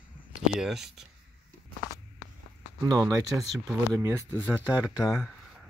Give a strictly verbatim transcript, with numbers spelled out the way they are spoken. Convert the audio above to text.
jest... No, najczęstszym powodem jest zatarta.